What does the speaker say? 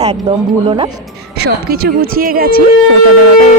একদম ভুলো না। সব কিছু গুছিয়ে গেছি, ফোঁটা দেওয়াটা।